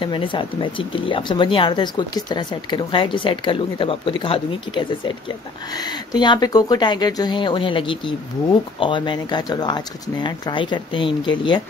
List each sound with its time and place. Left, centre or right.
0.0 s speech: left